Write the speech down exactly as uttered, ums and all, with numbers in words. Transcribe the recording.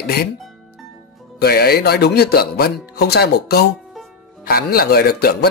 Đến. Người ấy nói đúng như Tưởng Vân, không sai một câu. Hắn là người được Tưởng Vân.